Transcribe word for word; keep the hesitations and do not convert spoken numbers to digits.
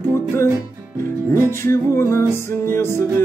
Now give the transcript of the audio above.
Будто ничего нас не связывает.